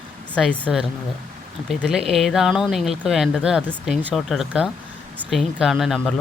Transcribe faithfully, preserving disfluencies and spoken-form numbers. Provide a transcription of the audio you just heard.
Size വരുന്നത്. അപ്പോൾ ഇതിൽ ഏതാണോ നിങ്ങൾക്ക് വേണ്ടത് അത് സ്ക്രീൻഷോട്ട് എടുക്കുക, സ്ക്രീൻ കാണുന്ന നമ്പറിൽ.